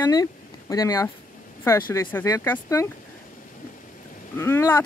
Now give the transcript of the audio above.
Jönni. Ugye mi a felső részhez érkeztünk.